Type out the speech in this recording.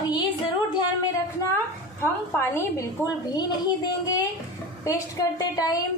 ये ज़रूर ध्यान में रखना, हम पानी बिल्कुल भी नहीं देंगे पेस्ट करते टाइम।